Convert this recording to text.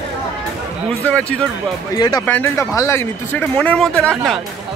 বুঝতে পারছি তোর এটা প্যান্ডেলটা ভাল লাগেনি, তুই সেটা মনের মধ্যে রাখ না।